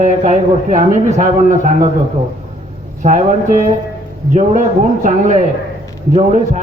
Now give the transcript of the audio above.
काही गोष्टी आम्ही बी साहेबांना सांगत होतो. साहेबांचे जेवढे गुण चांगले आहे, जेवढे.